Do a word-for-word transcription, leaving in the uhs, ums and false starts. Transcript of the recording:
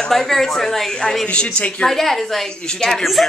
My parents are like, I mean, You should take your my dad is like, yeah, you should take your he's like.